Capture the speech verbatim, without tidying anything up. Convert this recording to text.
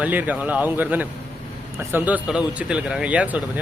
மல்லி இருக்காங்களோ அவங்க இருந்தானே சந்தோஷத்தோட உச்சத்தில் இருக்கிறாங்க. ஏன் சொல்லிட்டு பார்த்தீங்கன்னா.